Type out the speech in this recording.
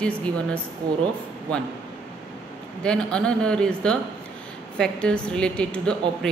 Is given a score of 1. Then another is the factors related to the operation.